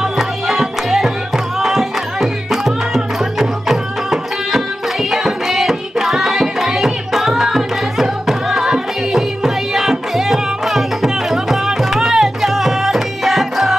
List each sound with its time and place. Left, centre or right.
0.0 s music: centre